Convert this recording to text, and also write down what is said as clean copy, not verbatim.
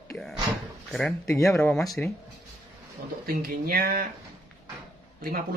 Ya, keren. Tingginya berapa Mas ini? Untuk tingginya 50.